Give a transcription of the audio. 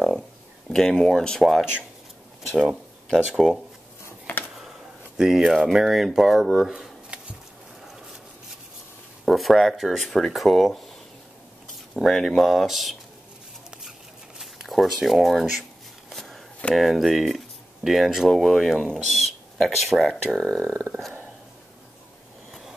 Game worn swatch, so that's cool. The Marion Barber refractor is pretty cool. Randy Moss, of course the orange, and the DeAngelo Williams X-Fractor.